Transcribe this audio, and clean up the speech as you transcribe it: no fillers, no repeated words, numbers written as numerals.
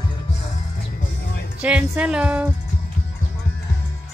Jens, hello.